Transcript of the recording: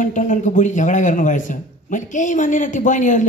टन्डनको बुढी झगडा गर्नुभएछ। मैले केही भन्दिनँ त्यो बहिनीहरूले।